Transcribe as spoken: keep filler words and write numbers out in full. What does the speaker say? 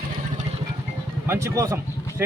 మంచి కోసం.